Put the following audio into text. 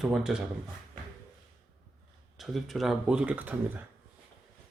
두 번째 작은 방. 첫 입주라 모두 깨끗합니다.